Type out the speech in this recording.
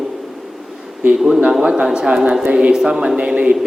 Bhikkhūnaṃ vataṃ jānantehi sāmaṇerehi